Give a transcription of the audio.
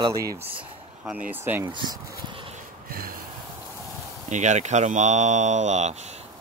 Of leaves on these things. You got to cut them all off.